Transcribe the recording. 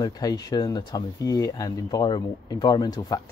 Location, the time of year and environmental factors.